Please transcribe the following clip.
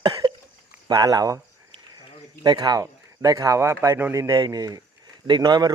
ป๋าเหลา ได้ข่าวว่าไปโนนดินแดงนี่ เด็กน้อยมา